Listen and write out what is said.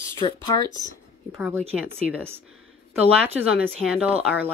Strip parts. You probably can't see this. The latches on this handle are